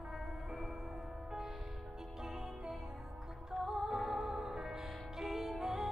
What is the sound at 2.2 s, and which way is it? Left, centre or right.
Music, centre.